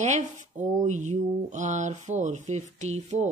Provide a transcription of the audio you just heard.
FOUR 4, 54.